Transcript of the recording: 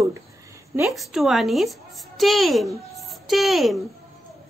Next one is stem. Stem.